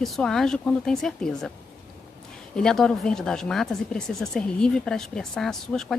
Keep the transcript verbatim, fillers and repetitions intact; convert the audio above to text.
Que só age quando tem certeza. Ele adora o verde das matas e precisa ser livre para expressar as suas qualidades.